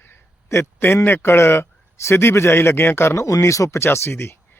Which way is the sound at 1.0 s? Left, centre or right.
Left.